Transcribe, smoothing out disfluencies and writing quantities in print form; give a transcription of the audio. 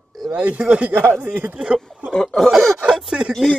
Like, I see you. I see you.